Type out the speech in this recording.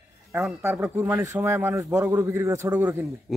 এখন তারপরে কুরবানির সময় মানুষ বড় গরু বিক্রি করে ছোট গরু কিনবে।